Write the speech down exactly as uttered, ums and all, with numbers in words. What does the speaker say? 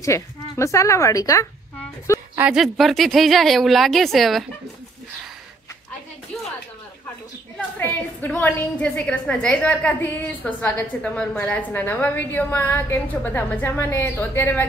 છે મસાલા વાળી કા? આજે જ ભરતી થઈ જાય એવું લાગે છે હવે. Hello friends, good morning, જય શ્રી કૃષ્ણ, જય દ્વારકાધીશ. તો સ્વાગત છે તમારું મારા આજના નવા વિડીયોમાં. કેમ છો બધા, મજામાં ને? તો અત્યારે.